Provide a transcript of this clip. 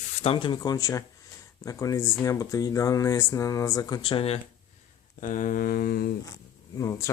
W tamtym kącie na koniec dnia, bo to idealne jest na zakończenie. No, trzeba.